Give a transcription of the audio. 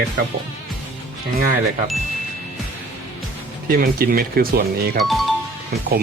ครับผม ง่ายๆเลยครับ ที่มันกินเม็ดคือส่วนนี้ครับ มันคม